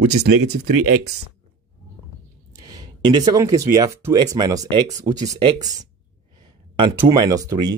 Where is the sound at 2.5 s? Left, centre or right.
Centre.